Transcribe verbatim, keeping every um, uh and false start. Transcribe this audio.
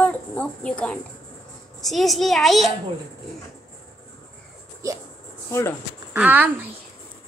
Nope, you can't. Seriously, I. I'll hold it. Yeah. Hold on. Ah, my.